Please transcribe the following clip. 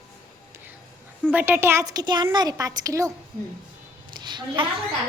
बटाटे आज किती आणणार आहे? 5 किलो.